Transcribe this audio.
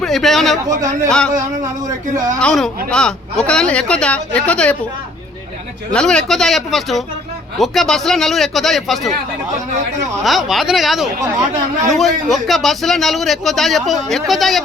ఇప్పుడు ఏమన్నా? అవును, ఒక్కదాన్ని ఎక్కువదా ఎక్కువదా చెప్పు. నలుగురు ఎక్కువదా చెప్పు ఫస్ట్. ఒక్క బస్సులో నలుగురు ఎక్కువదా చెప్పు ఫస్ట్. వాదన కాదు, నువ్వు ఒక్క బస్సులో నలుగురు ఎక్కువదా చెప్పు, ఎక్కువదా చెప్పు.